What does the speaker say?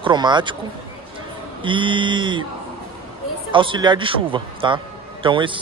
Cromático e auxiliar de chuva, tá? Então esses